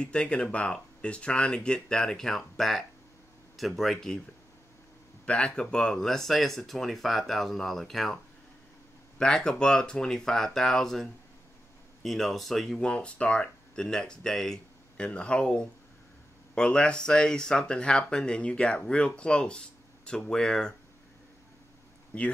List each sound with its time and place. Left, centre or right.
0.0 s speech: centre
5.2 s speech: centre
9.2 s speech: centre
22.1 s speech: centre